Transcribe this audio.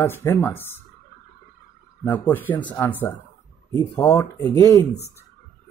Was famous. Now questions answer. He fought against.